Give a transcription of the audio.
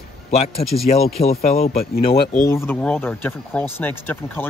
Black touches yellow, kill a fellow, but you know what? All over the world, there are different coral snakes, different color.